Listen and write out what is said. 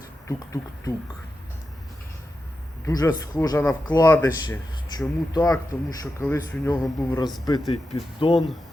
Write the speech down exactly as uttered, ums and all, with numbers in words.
Тук-тук-тук. Дуже схожа на вкладиші. Чому так? Тому що колись у нього був розбитий піддон.